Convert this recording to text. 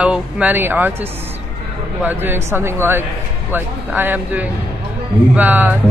Many artists who are doing something like I am doing, but.